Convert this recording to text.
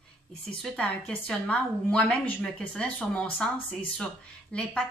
Et c'est suite à un questionnement où moi-même, je me questionnais sur mon sens et sur l'impact.